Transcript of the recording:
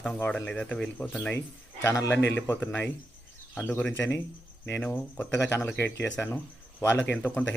అర్థం కావడం లేదు. అయితే వెళ్ళిపోతున్నాయి, ఛానళ్ళన్నీ వెళ్ళిపోతున్నాయి. అందుగురించని నేను కొత్తగా ఛానల్ క్రియేట్ చేశాను. వాళ్ళకి ఎంతో కొంత.